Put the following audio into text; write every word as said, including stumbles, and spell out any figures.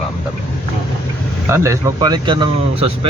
Ramdam. Unless magpalit ka ng suspension.